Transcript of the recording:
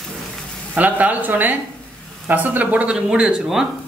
நல்லா தாளிச்சோடனே ரசத்தில் போட்டு கொஞ்சம் மூடி வச்சுருவோம்.